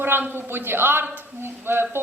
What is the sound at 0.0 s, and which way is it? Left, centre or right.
Speech, right.